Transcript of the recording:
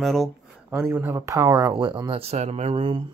Metal. I don't even have a power outlet on that side of my room.